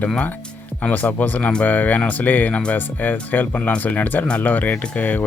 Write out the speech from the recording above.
நம்ம சப்போஸ் நம்ம வேணாம்னு சொல்லி நம்ம சேல் பண்ணலாம்னு சொல்லி நினச்சா நல்ல ஒரு ரேட்டுக்கு.